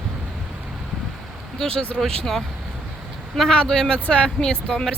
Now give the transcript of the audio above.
Дуже зручно. Нагадуємо, це місто.